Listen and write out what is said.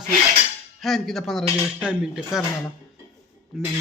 आहे आणखी 15 दिवस टायमिंग ते कारणाला. मग.